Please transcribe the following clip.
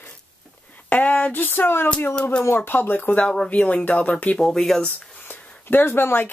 And just so it'll be a little bit more public without revealing to other people, because there's been like